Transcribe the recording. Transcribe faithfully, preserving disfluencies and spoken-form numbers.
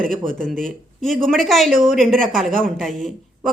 తొలగిపోతుంది. ఈ గుమ్మడికాయలు రెండు రకాలుగా ఉంటాయి.